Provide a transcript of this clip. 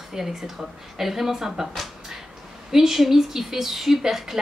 Avec cette robe. Elle est vraiment sympa. Une chemise qui fait super classe.